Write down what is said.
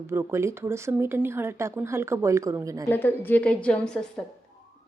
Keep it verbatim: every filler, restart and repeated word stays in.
Broccoli थोडंसं मीठ आणि हळद टाकून हलकं बॉईल करून घेणार. तर जे काही जर्म्स असतात.